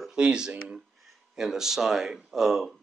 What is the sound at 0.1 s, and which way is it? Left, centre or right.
A man's voice, centre.